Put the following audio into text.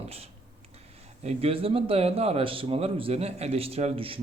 Gözleme dayalı araştırmalar üzerine eleştirel düşünce.